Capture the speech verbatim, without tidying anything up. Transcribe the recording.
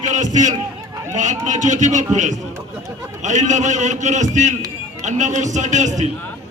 असतील, महात्मा ज्योतिबा फुले असतील, अहिल्याबाई होळकर असतील, अण्णाभाऊ साठे असतील.